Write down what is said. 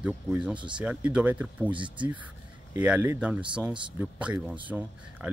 De cohésion sociale, ils doivent être positifs et aller dans le sens de prévention.